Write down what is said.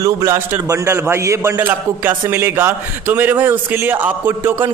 Blue blaster bundle. भाई ये bundle आपको कैसे मिलेगा? तो मेरे भाई उसके लिए आपको टोकन